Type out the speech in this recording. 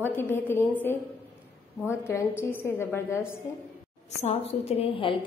बहुत ही बेहतरीन से, बहुत क्रंची से, ज़बरदस्त से, साफ़ सुथरे, हेल्दी।